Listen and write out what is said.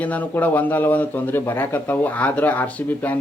ಕೂಡ ಒಂದಲ್ಲ ಒಂದು ತೊಂದರೆ ಬರಾಕತ್ತಾವು. ಆದ್ರೆ RCB fan.